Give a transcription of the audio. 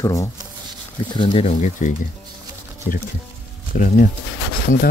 밑으로 내려오겠죠, 이게. 이렇게. 그러면 상당.